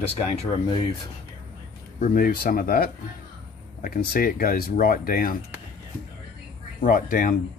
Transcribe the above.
Just going to remove some of that. I can see it goes right down.